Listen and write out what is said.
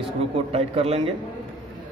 Screw को tight कर लेंगे।